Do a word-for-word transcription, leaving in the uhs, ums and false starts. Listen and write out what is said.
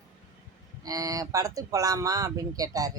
படத்துக்கு போகலாமா அப்படின்னு கேட்டார்.